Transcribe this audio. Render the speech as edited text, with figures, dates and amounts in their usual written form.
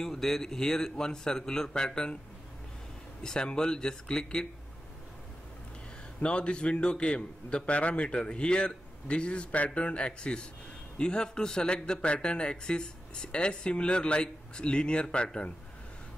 There here one circular pattern symbol, just click it. Now this window came, the parameter here, this is pattern axis. You have to select the pattern axis as similar like linear pattern.